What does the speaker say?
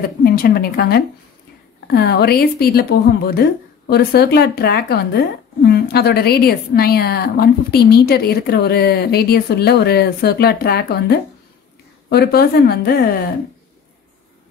Mention பண்ணியிருக்காங்க. ஒரே ஸ்பீடில் போகும்போது ஒரு சர்க்குலர் ட்ராக்கை வந்து அதோட ரேடியஸ் 150 மீட்டர் இருக்கிற ஒரு ரேடியஸ் உள்ள ஒரு சர்க்குலர் ட்ராக்கை வந்து ஒரு பர்சன் வந்து.